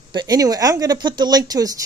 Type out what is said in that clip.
But anyway, I'm going to put the link to his